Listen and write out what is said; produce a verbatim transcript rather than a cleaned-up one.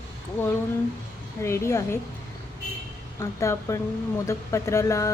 वळून रेडी आहेत. आता आपण मोदक पात्राला.